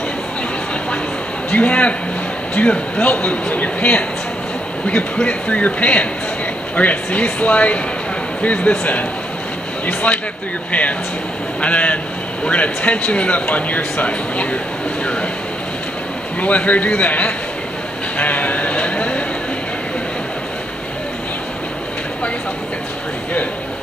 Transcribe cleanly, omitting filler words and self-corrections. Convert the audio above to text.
Do you have belt loops on your pants? We could put it through your pants. Okay, so you slide, here's this end. You slide that through your pants, and then we're gonna tension it up on your side when you're ready. I'm gonna let her do that. And I think that's pretty good.